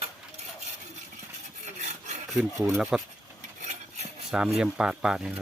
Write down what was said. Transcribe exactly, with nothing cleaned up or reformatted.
ขึ้นปูนแล้วก็ สามเหลี่ยมปาดปาดเนี่ยครับ